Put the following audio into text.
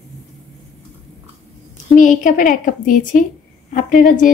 আমি এই কাপের 1 কাপ দিয়েছি, আপনারা যে